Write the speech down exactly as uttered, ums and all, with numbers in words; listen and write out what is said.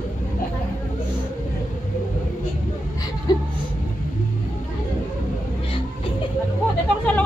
Aduh, tetong.